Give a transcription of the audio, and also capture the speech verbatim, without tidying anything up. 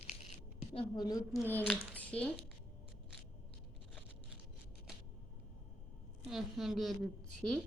হলুদ নিয়ে নিচ্ছি, এখানে দিয়ে দিচ্ছি।